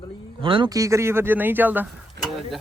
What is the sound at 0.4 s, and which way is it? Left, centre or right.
A man's voice, centre.